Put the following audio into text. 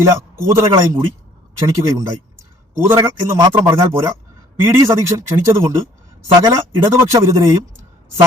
ചില കൂതറകളെയും കൂടി ക്ഷണിക്കുകയുണ്ടായി. കൂതറകൾ എന്ന് മാത്രം പറഞ്ഞാൽ പോരാ, PD Satheesan ക്ഷണിച്ചതുകൊണ്ട് സകല ഇടതുപക്ഷ വിരുദ്ധരെയും.